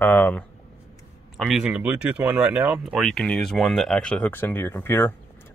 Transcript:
I'm using a Bluetooth one right now, or you can use one that actually hooks into your computer.